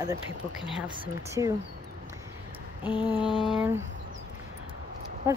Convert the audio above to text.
Other people can have some too. And let's